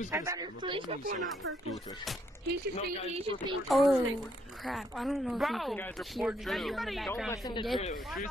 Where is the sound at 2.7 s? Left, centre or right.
Left.